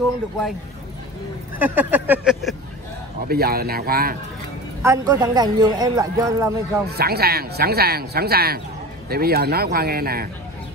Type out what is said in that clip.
Không được quay. Bây giờ nào Khoa? Anh có sẵn sàng nhường em lại cho anh Lâm hay không? Sẵn sàng, sẵn sàng, sẵn sàng. Thì bây giờ nói Khoa nghe nè.